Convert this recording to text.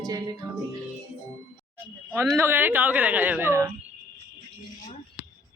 চাইলে খাবে। অন্ধকারে কাউকে দেখা যাবে না।